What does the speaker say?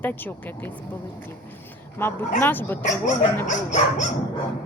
Літачок якийсь полетів. Мабуть, наш, бо тривоги не було.